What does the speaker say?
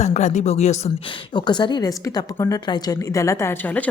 సంక్రాంతి, భోగి వస్తుంది. ఒక్కసారి రెసిపీ తప్పకుండా ట్రై చేయండి. ఇది ఎలా తయారు చేయాలో.